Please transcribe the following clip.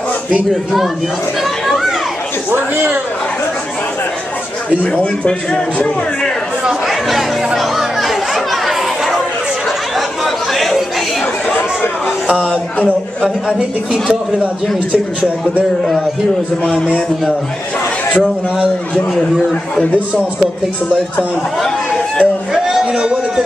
Be here if you weren't here. We're here. You're the only person to ever say that. You know, I hate to keep talking about Jimmie's Chicken Shack, but they're heroes of mine, man. And Jerome and Isla and Jimmy are here. And this song's called Takes a Lifetime. And you know what? It takes